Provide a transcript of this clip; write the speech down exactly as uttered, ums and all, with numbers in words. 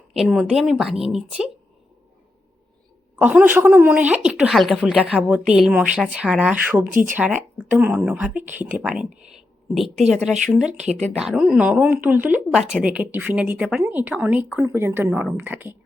এর মধ্যে আমি বানিয়ে নিচ্ছি। কখনো সখনো মনে হয় একটু হালকা ফুলকা খাবো, তেল মশলা ছাড়া, সবজি ছাড়া একদম অন্যভাবে খেতে পারেন। দেখতে যতটা সুন্দর, খেতে দারুণ, নরম তুলতুলে। বাচ্চাদেরকে টিফিনে দিতে পারেন, এটা অনেকক্ষণ পর্যন্ত নরম থাকে।